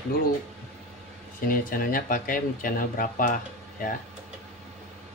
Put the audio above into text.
Dulu. Sini channelnya pakai channel berapa ya.